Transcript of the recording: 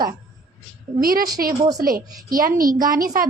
वीरश्री भोसले यांनी गाणी सादर.